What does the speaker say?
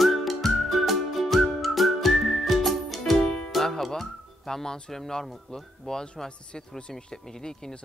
Merhaba, ben Mansur Emre Armutlu, Boğaziçi Üniversitesi Turizm İşletmeciliği 2.